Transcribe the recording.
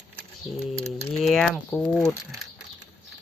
โอเค เยี่ยม กูด